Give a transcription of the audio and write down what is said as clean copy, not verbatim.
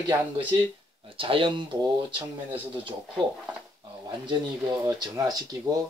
하는 것이 자연보호 측면에서도 좋고 완전히 그 정화시키고.